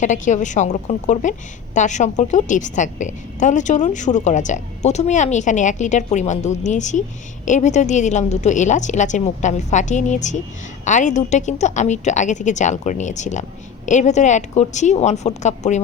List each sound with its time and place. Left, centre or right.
0.0 s a woman's voice: left